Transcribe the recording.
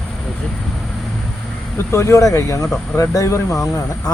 ഇത് തൊലിയോടെ കഴിക്കാം കേട്ടോ. റെഡ് ഐവറി മാങ്ങയാണ്.